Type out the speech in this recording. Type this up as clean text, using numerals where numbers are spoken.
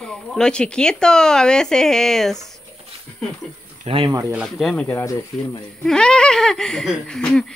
Lo chiquito a veces es. Ay, Mariela, ¿qué me querás decir, Mariela?